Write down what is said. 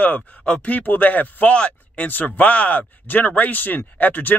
Of people that have fought and survived generation after generation.